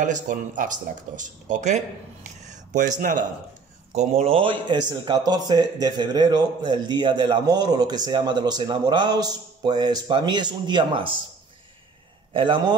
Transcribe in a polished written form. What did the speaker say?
Con abstractos, ¿ok? Pues nada, como hoy es el 14 de febrero, el día del amor o lo que se llama de los enamorados, pues para mí es un día más. El amor.